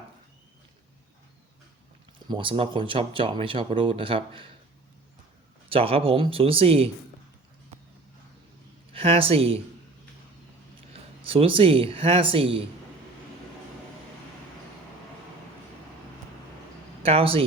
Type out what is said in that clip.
เหมาะสำหรับคนชอบเจาะไม่ชอบรูดนะครับ เจาะครับผม 04 54 04 54 94